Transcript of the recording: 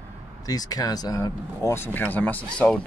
These cars are awesome cars. I must have sold